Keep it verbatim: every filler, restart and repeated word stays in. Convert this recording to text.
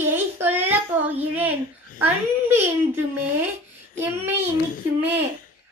சொல்ல போகிறேன். அன்பு என்றுமே எம்மை இனிக்குமே.